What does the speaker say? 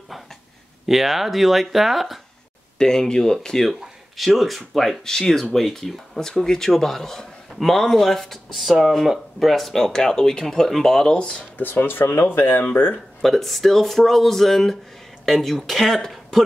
Yeah, do you like that? Dang, you look cute. She looks like she is way cute. Let's go get you a bottle. Mom left some breast milk out that we can put in bottles. This one's from November, but it's still frozen and you can't put